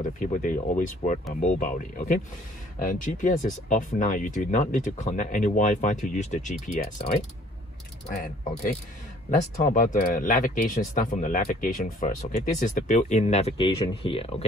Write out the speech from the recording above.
The people, they always work mobilely, okay? And GPS is offline. You do not need to connect any Wi-Fi to use the GPS, all right? And okay, let's talk about the navigation. Start from the navigation first, okay? This is the built-in navigation here, okay?